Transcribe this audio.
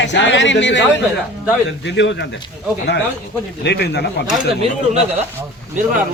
జావేద్ భాయ్, జావేద్. జల్దీ హో జాంతే. ఓకే, జావేద్, కొంచెం లేట్ అయిందన్న. జావేద్ భాయ్, మీరు కూడా ఉన్నారు కదా, మీరు కూడా.